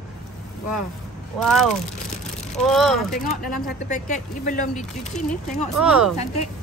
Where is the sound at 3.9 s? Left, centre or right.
Left.